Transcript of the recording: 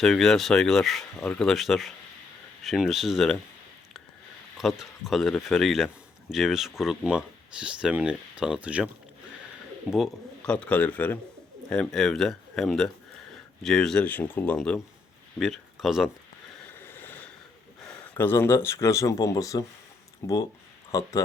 Sevgiler, saygılar arkadaşlar. Şimdi sizlere kat kaloriferi ile ceviz kurutma sistemini tanıtacağım. Bu kat kaloriferi hem evde hem de cevizler için kullandığım bir kazan. Kazanda sirkülasyon pompası bu hatta.